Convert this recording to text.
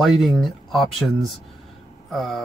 Lighting options.